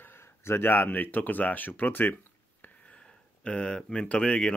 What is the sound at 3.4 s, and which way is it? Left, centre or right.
Speech, centre.